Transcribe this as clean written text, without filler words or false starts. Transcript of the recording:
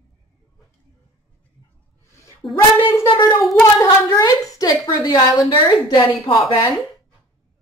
Remnants number to 100, stick for the Islanders, Denis Potvin.